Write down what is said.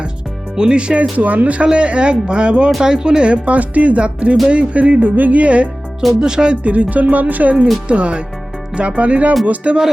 1954 সালে এক ভয়াবহ টাইফুনে 5টি যাত্রীবাহী ফেরি ডুবে গিয়ে 1430 জন মানুষের মৃত্যু হয়। জাপানিরা বুঝতে পারে।